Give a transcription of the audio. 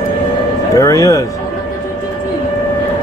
There he is.